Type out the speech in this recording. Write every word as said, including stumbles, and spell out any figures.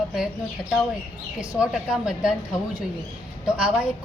પ્રયત્નો થતા હોય કે સો ટકા મતદાન થવું જોઈએ, તો આવા એક.